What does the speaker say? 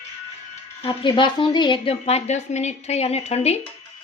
આપણી બાસુંદી એકદમ 5-10 મિનિટ થઈ અને ઠંડી.